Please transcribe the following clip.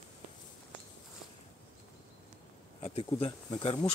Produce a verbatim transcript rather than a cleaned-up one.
А ты куда? На кормушку?